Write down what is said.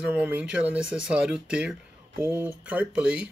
Normalmente era necessário ter o CarPlay.